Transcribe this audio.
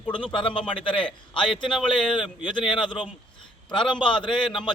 ಕೂಡ ಪ್ರಾರಂಭ ಮಾಡಿದ್ದಾರೆ. ಆ ಎತ್ತಿನಹೊಳೆ ಯೋಜನೆ ಏನಾದರೂ ಪ್ರಾರಂಭ ಆದರೆ ನಮ್ಮ.